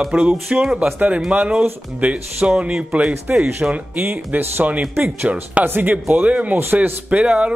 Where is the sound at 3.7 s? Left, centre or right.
Right.